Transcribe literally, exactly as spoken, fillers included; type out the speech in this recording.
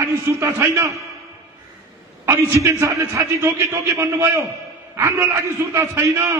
लागि सुर्ता छैन। अघि छितेन साहबले छाती ठोकी ठोकी भन्नुभयो, हाम्रो लागि सुर्ता छैन।